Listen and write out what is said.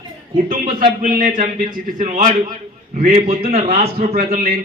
కుటుంబ సభ్యుల్నే చంపించేసిన వాడు రేపొద్దున రాష్ట్ర ప్రజల్ని ఏం